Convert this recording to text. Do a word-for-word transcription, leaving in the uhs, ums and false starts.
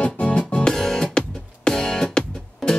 (no speech)